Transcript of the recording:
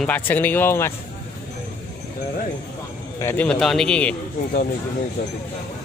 Pajeng niki wau, Mas. Dereng. Berarti beto niki nggih. Beto niki, beto.